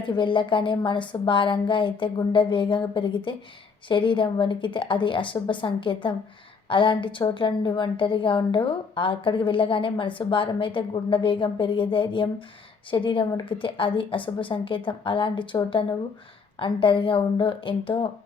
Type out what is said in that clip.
వెళ్ళగానే మనసు భారంగా అయితే, గుండె వేగంగా పెరిగితే, శరీరం వణికితే అది అశుభ సంకేతం. అలాంటి చోట్ల నుండి ఒంటరిగా ఉండవు. అక్కడికి వెళ్ళగానే మనసు భారం అయితే, గుండె వేగం పెరిగే, ధైర్యం, శరీరం వణికితే అది అశుభ సంకేతం. అలాంటి చోట నువ్వు ఒంటరిగా ఉండవు. ఎంతో.